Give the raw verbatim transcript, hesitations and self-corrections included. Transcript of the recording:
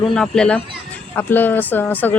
आपल्याला आपलं स सगळं.